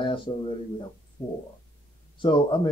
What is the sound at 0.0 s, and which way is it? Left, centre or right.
Speech, centre.